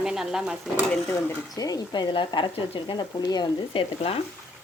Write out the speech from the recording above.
நல்லா மசிஞ்சு வெந்து வந்துருச்சு. இப்போ இதில் கரைச்சி வச்சுருக்க அந்த புளியை வந்து சேர்த்துக்கலாம்.